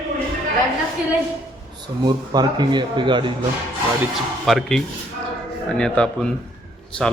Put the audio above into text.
समोर पार्किंग आहे आपली गाडीला, गाडीची पार्किंग. आणि आता आपण चालू.